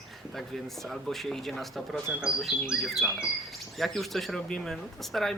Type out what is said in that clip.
Tak więc albo się idzie na 100%, albo się nie idzie wcale. Jak już coś robimy, no to starajmy